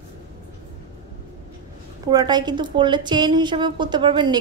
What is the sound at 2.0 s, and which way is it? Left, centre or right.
A woman's voice, centre.